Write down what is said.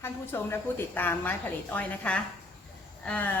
ท่านผู้ชมและผู้ติดตามไม้ผลิตอ้อยนะคะ